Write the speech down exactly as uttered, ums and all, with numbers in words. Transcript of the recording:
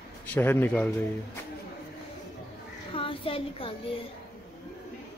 शहद निकाल रही है। हाँ, शहद निकाल दिया।